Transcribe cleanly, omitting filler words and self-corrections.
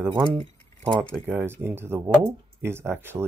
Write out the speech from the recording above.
The one pipe that goes into the wall is actually